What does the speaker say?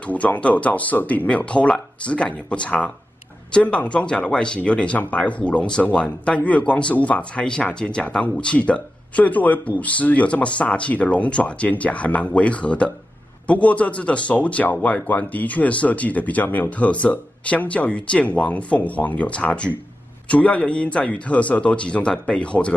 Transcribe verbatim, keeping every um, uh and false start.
涂装都有照设定，没有偷懒，质感也不差。肩膀装甲的外形有点像白虎龙神丸，但月光是无法拆下肩甲当武器的，所以作为补师有这么煞气的龙爪肩甲还蛮违和的。不过这只的手脚外观的确设计的比较没有特色，相较于剑王凤凰有差距。主要原因在于特色都集中在背后这个。